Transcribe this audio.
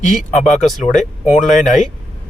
ഈ അബാക്കസിലൂടെ ഓൺലൈനായി.